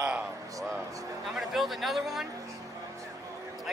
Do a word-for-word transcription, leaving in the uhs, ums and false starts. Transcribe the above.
Wow, wow. I'm gonna build another one.